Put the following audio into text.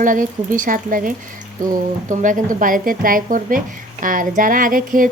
লাগে, খুবই স্বাদ লাগে। তো তোমরা কিন্তু বাড়িতে ট্রাই করবে। আর যারা আগে খেয়ে।